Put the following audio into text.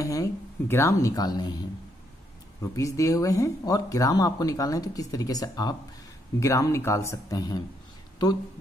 हैं, ग्राम निकालने हैं, रुपीस दिए हुए हैं और ग्राम आपको निकालना है, तो किस तरीके से आप ग्राम निकाल सकते हैं। तो।